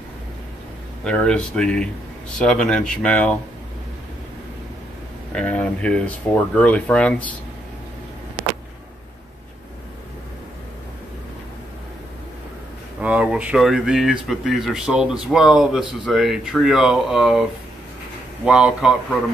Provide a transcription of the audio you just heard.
There is the 7-inch male and his four girly friends. We'll show you these, but these are sold as well. This is a trio of wild caught